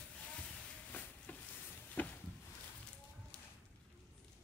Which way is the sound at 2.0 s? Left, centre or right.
Left.